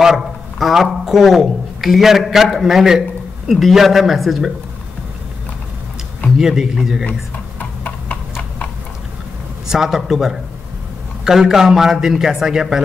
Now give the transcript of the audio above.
और आपको clear cut मैंने दिया था मैसेज में, ये देख लीजिएगा इस 7 अक्टूबर कल का हमारा दिन कैसा गया पहले।